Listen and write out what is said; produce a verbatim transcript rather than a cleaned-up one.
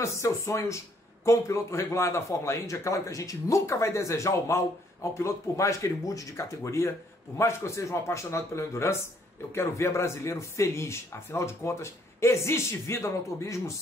Seus sonhos com o piloto regular da Fórmula Indy. É claro que a gente nunca vai desejar o mal ao piloto, por mais que ele mude de categoria, por mais que eu seja um apaixonado pela endurance, eu quero ver brasileiro feliz. Afinal de contas, existe vida no automobilismo.